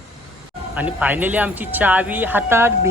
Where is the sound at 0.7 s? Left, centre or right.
Centre.